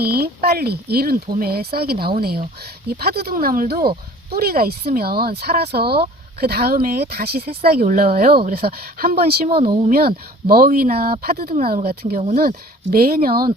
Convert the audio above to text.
빨리 이른 봄에 싹이 나오네요. 이 파두둑나물도 뿌리가 있으면 살아서 그 다음에 다시 새싹이 올라와요. 그래서 한번 심어 놓으면 머위나 파두둑나물 같은 경우는 매년